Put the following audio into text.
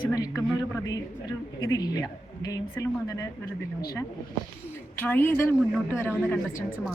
നിൽക്കുന്ന ഒരു ഇതില്ല. ഗെയിംസിലും അങ്ങനെ ഒരു ഇതില്ല. പക്ഷെ ട്രൈ ചെയ്താൽ മുന്നോട്ട് വരാവുന്ന കണ്ടസ്റ്റൻസ്.